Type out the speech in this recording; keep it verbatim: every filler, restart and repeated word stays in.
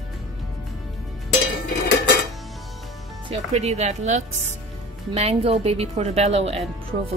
See how pretty that looks? Mango, baby portobello, and provolone.